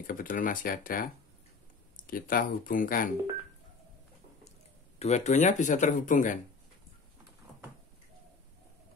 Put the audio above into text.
Kebetulan masih ada. Kita hubungkan. Dua-duanya bisa terhubungkan.